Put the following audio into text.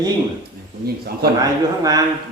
ยิ่ง ผู้หญิงสองคน ถวายอยู่ข้างล่าง